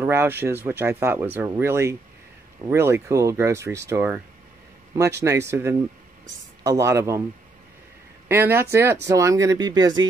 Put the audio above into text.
Rausch's, which I thought was a really, really cool grocery store. Much nicer than a lot of them. And that's it. So I'm going to be busy.